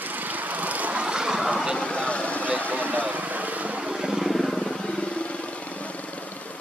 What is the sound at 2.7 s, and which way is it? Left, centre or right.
Vehicle, right.